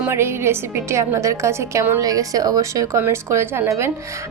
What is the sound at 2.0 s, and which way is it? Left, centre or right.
Speech, right.